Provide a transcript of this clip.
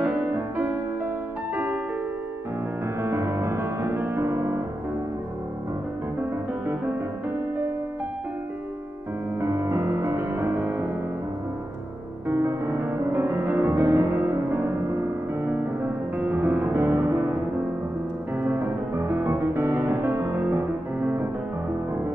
(no speech)